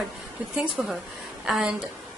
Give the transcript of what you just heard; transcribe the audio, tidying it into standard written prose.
Do things for her. And